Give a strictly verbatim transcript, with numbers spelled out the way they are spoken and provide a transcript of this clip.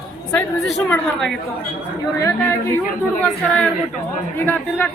Site register ಮಾಡಬಾರ್ದಾಗಿತ್ತು. ಇವರು ಏಕಾಏಕಿ ಇವ್ರ ದುಡ್ಡುಗೋಸ್ಕರ ಹೇಳ್ಬಿಟ್ಟು ಈಗ ತಿರ್ಗಾ.